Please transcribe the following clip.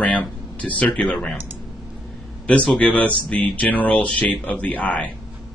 Ramp to circular ramp. This will give us the general shape of the eye.